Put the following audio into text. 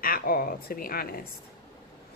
at all, to be honest.